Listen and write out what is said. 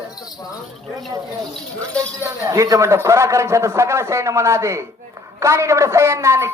ఇటువంటి పరాకరించేంత సకల సైన్యము నాది. కానీ ఇటువంటి సైన్యాన్ని.